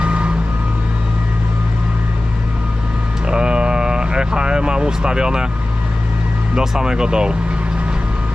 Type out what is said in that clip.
EHE mam ustawione do samego dołu.